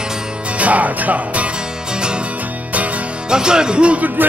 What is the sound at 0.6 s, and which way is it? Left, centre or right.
Music, right.